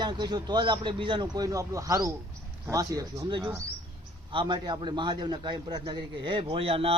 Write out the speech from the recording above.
કરીશું તો જ આપણે બીજાનું કોઈનું આપણું સારું વાંચી શકશું, સમજાયું? આ માટે આપણે મહાદેવને કાયમ પ્રાર્થના કરી કે હે ભોળિયાનાથ.